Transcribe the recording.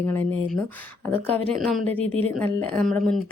തന്നെയായിരുന്നു. അതൊക്കെ അവർ നമ്മുടെ രീതിയിൽ നല്ല നമ്മുടെ മുന്നിൽ.